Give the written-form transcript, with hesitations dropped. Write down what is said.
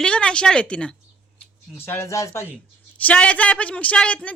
का नाही शाळेत तिनं? मग शाळेत जायच पाहिजे. शाळेत जायला पाहिजे, मग शाळेत.